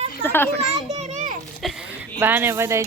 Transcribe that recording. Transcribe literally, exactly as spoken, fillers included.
બાને બધા.